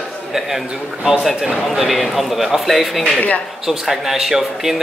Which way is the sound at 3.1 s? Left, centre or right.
Left.